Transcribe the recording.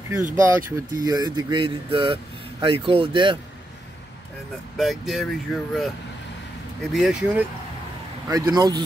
Fuse box with the integrated, how you call it there. And back there is your ABS unit. All right, the nose is